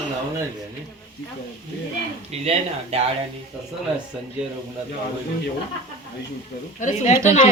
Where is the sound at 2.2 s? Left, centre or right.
Right.